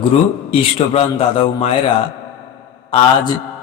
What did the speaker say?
গুরু ইষ্টপ্রাণ দাদা ও মায়েরা, আজ